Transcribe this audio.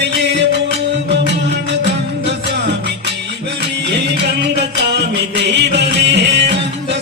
உருவமான கந்தசாமி தெய்வமே. என் கந்தசாமி தெய்வமே.